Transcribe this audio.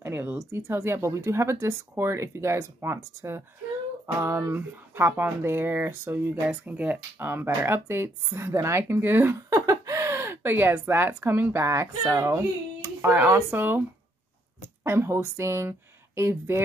any of those details yet, but we do have a Discord if you guys want to pop on there so you guys can get better updates than I can give. But yes, that's coming back. So I also am hosting a